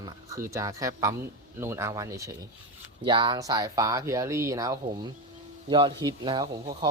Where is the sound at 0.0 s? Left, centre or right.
Centre.